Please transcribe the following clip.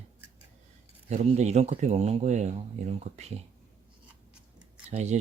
여러분들 이런 커피 먹는 거예요. 이런 커피. 자, 이제.